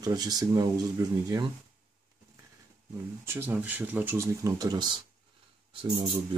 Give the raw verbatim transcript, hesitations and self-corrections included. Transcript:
Traci sygnału z odbiornikiem. No widzicie, na wyświetlaczu zniknął teraz sygnał z odbiornikiem.